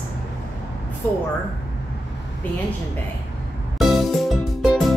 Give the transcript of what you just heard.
For the engine bay.